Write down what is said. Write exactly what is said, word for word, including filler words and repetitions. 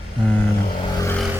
Mm.